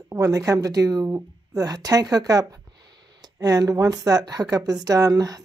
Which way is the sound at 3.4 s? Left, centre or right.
Right.